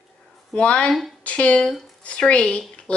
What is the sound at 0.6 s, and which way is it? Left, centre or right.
Speech, left.